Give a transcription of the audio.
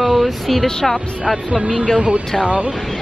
See the shops at Flamingo Hotel.